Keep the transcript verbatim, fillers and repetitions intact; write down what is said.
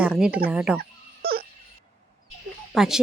അറിഞ്ഞിട്ടില്ല കേട്ടോ. പക്ഷേ.